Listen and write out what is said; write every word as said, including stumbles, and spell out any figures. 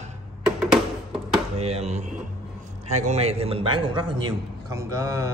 Thì hai con này thì mình bán cũng rất là nhiều, không có.